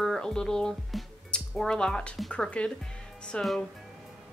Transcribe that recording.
A little or a lot crooked, so.